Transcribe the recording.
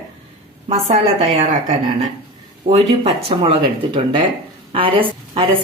മസാല തയ്യാറാക്കാനാണ്. ഒരു പച്ചമുളക് എടുത്തിട്ടുണ്ട്. അര